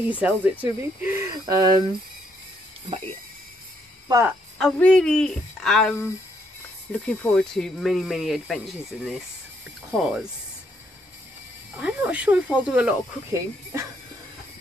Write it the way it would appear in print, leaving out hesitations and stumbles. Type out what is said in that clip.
He sells it to me. But I really am looking forward to many, many adventures in this, because I'm not sure if I'll do a lot of cooking.